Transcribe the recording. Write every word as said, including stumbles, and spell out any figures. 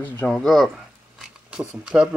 This junk up. Put some pepper.